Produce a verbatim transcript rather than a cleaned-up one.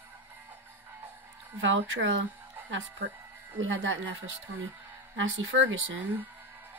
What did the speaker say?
Valtra, that's per we had that in F S twenty. Massey Ferguson.